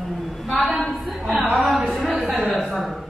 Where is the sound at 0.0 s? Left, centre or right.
Centre.